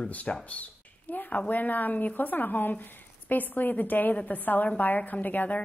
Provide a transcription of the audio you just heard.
Through the steps. Yeah, when you close on a home, it's basically the day that the seller and buyer come together.